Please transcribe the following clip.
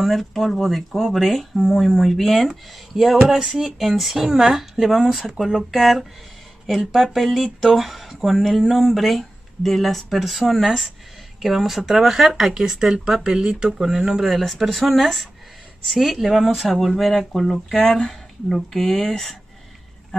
Poner polvo de cobre, muy muy bien. Y ahora sí, encima le vamos a colocar el papelito con el nombre de las personas que vamos a trabajar. Aquí está el papelito con el nombre de las personas. Sí, le vamos a volver a colocar lo que es.